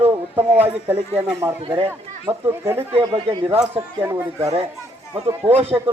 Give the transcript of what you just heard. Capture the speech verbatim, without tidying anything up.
ಉತ್ತಮವಾಗಿ ಕಲಿಕೆಯನ್ನು ಮಾಡ್ತಿದ್ದಾರೆ ಮತ್ತು ಕಲಿಕೆಯ ಬಗ್ಗೆ ನಿರಾಸಕ್ತಿಯನ್ನು ಹೊಂದಿದ್ದಾರೆ ಮತ್ತು ಪೋಷಕರು.